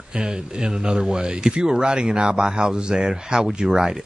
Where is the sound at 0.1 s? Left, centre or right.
Centre.